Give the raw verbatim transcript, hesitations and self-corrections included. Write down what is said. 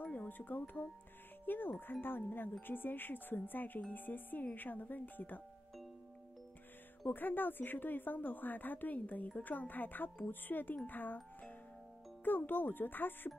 流、去沟通，因为我看到你们两个之间是存在着一些信任上的问题的。我看到其实对方的话，他对你的一个状态，他不确定，他更多我觉得他是。